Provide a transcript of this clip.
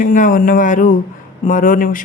ఉన్నవారు మరో నిమిషం.